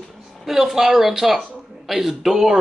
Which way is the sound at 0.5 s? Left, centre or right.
Centre.